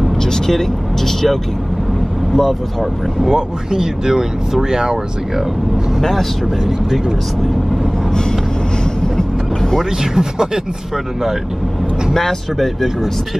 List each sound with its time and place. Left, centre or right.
0.2 s speech: centre
2.3 s speech: centre
3.3 s speech: centre
9.1 s vehicle: centre
10.1 s speech: centre
12.1 s speech: centre
12.5 s speech: centre